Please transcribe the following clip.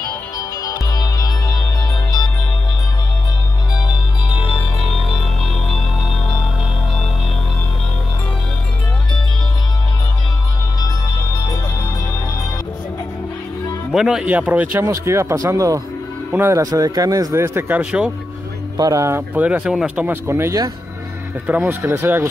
Bueno, y aprovechamos que iba pasando una de las edecanes de este car show para poder hacer unas tomas con ella. Esperamos que les haya gustado.